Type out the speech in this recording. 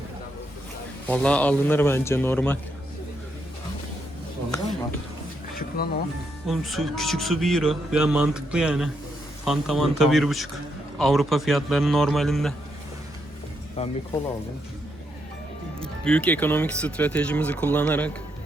Vallahi alınır bence, normal. Ondan mı? Küçük lan o. Oğlum su, küçük su 1 euro. Ya mantıklı yani. Fanta manta 1,5. Avrupa fiyatlarının normalinde. Ben bir kola alayım. Büyük ekonomik stratejimizi kullanarak.